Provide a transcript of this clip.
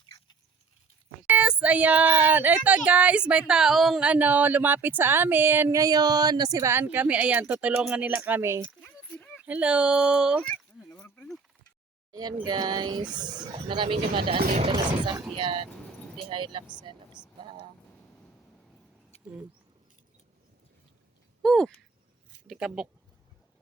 Yes, ayan. Ito guys, may taong ano, lumapit sa amin. Ngayon, nasiraan kami. Ayan, tutulungan nila kami. Hello. Ayan guys, maraming dumadaan dito na sasakyan. Di Hilux, Hilux pa. Woo! Di kabuk.